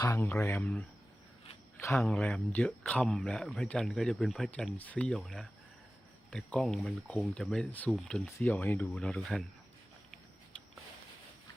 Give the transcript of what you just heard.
ข้างแรมเยอะค่ำแล้วพระจันทร์ก็จะเป็นพระจันทร์เสี้ยวนะ แต่กล้องมันคงจะไม่ซูมจนเสี้ยวให้ดูเนาะทุกท่าน